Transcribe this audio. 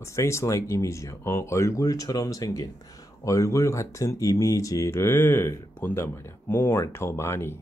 Face-like image요. 얼굴처럼 생긴 얼굴 같은 이미지를 본단 말이야. More, 더 많이.